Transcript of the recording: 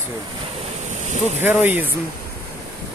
Тут героїзм.